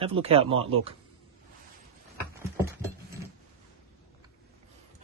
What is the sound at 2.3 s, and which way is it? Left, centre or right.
Dog, centre.